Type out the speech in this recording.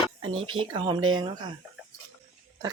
อันนี้พริกกับหอมแดงเนาะค่ะ